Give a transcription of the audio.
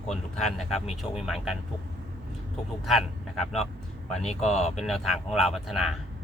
คนทุกท่านนะครับ มีโชคมีหมานกันทุก ทุกทุกท่านนะครับเนาะวันนี้ก็เป็นแนวทางของเราพัฒนา